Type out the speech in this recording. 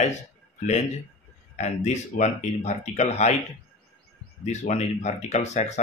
Flange, and this one is vertical height, this one is vertical section.